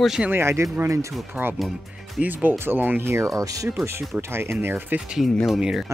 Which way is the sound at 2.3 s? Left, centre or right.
Right.